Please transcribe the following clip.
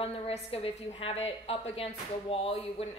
Run the risk of if you have it up against the wall, you wouldn't